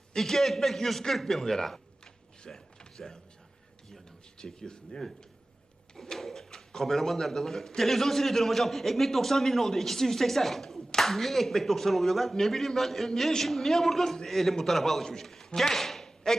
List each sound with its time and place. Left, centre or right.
0.1 s a man's voice: centre
4.4 s a man's voice: centre
15.4 s a sound: centre